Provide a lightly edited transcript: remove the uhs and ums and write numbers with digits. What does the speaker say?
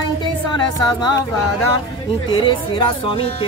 A intenção dessas malvadas, interesseira só me.